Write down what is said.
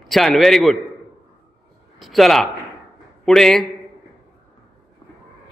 छान, very good. चला पुढे.